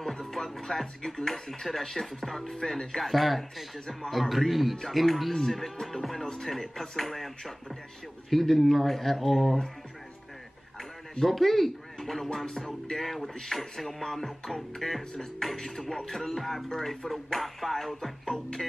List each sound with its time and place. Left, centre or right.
0.0 s speech: centre
2.2 s music: centre
3.0 s speech: centre
5.5 s music: centre
8.3 s speech: centre
11.1 s music: centre
13.0 s music: centre
17.1 s speech: centre
18.2 s music: centre